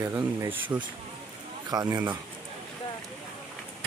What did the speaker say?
Meşhur kanyonu.